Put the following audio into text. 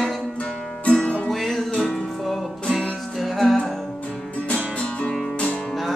I went looking for a place to hide.